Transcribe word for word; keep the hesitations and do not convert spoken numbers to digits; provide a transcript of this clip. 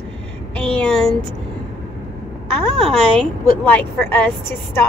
And I would like for us to stop.